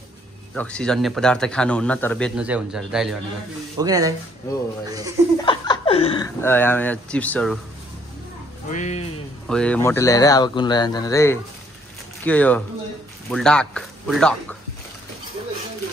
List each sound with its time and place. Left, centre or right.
0.6 s speech: centre
5.4 s speech: centre
8.6 s speech: left
9.5 s speech: centre